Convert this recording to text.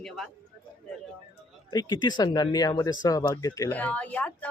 धन्यवाद. तर ताई, किती संघांनी यामध्ये सहभाग घेतलेला आहे? यात.